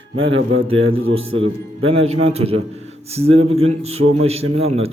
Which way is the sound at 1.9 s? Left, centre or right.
Right.